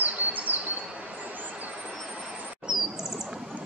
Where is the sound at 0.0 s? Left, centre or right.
Right.